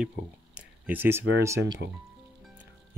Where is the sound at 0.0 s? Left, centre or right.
Centre.